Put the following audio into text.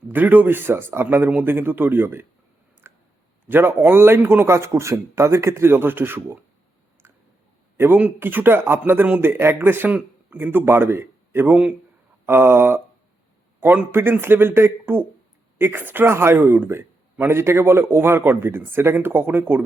দৃঢ় বিশ্বাস আপনাদের মধ্যে কিন্তু তৈরি হবে। যারা অনলাইন কোনো কাজ করছেন তাদের ক্ষেত্রে যথেষ্ট শুভ এবং কিছুটা আপনাদের মধ্যে অ্যাগ্রেশন কিন্তু বাড়বে এবং কনফিডেন্স লেভেলটা একটু এক্সট্রা হাই হয়ে উঠবে, মানে যেটাকে বলে ওভার কনফিডেন্স, সেটা কিন্তু কখনোই করবে।